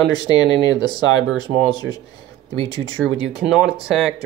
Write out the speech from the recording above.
Understand any of the Cyberse monsters, to be too true with you. Cannot attack